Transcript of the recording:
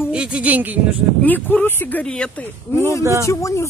Эти деньги не нужны. Не курю сигареты, Ну да. ничего не.